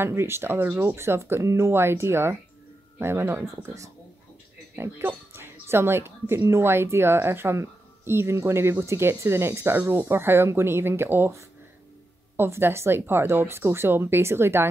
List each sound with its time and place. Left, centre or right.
0.0 s speech: right
4.7 s speech: right
9.8 s speech: right
12.4 s speech: right